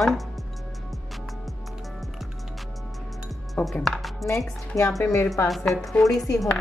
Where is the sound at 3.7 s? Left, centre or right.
Centre.